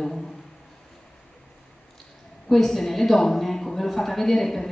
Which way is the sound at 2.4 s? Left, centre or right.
Centre.